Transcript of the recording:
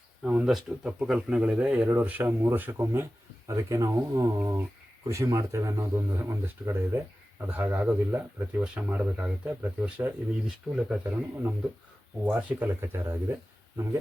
ಒಂದಷ್ಟು ತಪ್ಪು ಕಲ್ಪನೆಗಳಿದೆ. 2 ವರ್ಷ 3 ವರ್ಷಕ್ಕೊಮ್ಮೆ ಅದಕ್ಕೆ ನಾವು ಕೃಷಿ ಮಾಡ್ತೇವೆ ಅನ್ನೋದೊಂದು ಒಂದಷ್ಟು ಕಡೆ ಇದೆ. ಅದು ಹಾಗಾಗೋದಿಲ್ಲ, ಪ್ರತಿ ವರ್ಷ ಮಾಡಬೇಕಾಗುತ್ತೆ. ಪ್ರತಿ ವರ್ಷ ಇದಿಷ್ಟು ಲೆಕ್ಕಾಚಾರನೂ ನಮ್ಮದು ವಾರ್ಷಿಕ ಲೆಕ್ಕಾಚಾರ ಆಗಿದೆ ನಮಗೆ.